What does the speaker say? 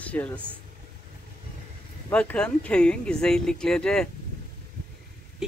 Bakın köyün güzellikleri.